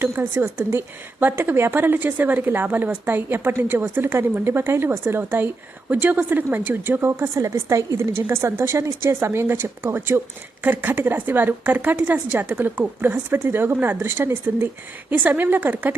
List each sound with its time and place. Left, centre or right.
0.0 s a woman's voice: right